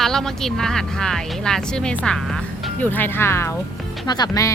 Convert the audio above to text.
เรามากินอาหารไทย ร้านชื่อเมษา อยู่ไทยทาวน์มากับแม่